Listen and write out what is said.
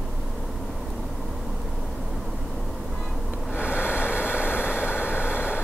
(no speech)